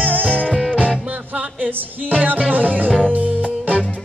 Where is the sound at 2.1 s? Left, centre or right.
Right.